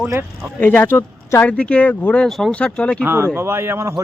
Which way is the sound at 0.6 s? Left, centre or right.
Left.